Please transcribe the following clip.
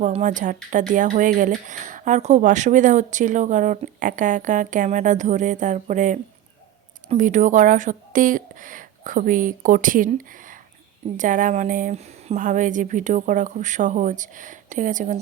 আমার ঝাড়টা দেওয়া হয়ে গেলে। আর খুব অসুবিধা হচ্ছিল, কারণ একা একা ক্যামেরা ধরে তারপরে ভিডিও করা সত্যিই খুবই কঠিন। যারা মানে ভাবে যে ভিডিও করা খুব সহজ, ঠিক আছে।